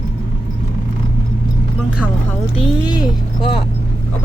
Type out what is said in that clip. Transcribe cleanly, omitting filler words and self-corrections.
เบิ่งเขาเขาตีก็